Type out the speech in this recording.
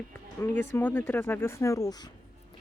Jest modny teraz na wiosnę róż.